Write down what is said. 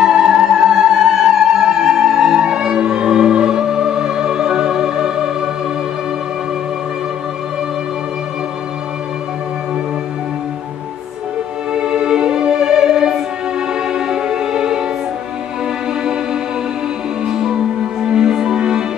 (no speech)